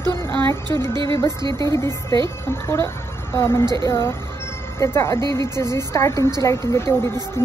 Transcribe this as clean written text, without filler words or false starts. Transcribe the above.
इथून ॲक्च्युली देवी बसली तेही दिसतंय, पण थोडं म्हणजे त्याचा देवीचं जी स्टार्टिंगची लाईटिंग आहे तेवढी दिसते.